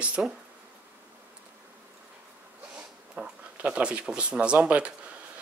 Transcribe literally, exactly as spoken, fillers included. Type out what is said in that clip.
Miejscu. O, trzeba trafić po prostu na ząbek.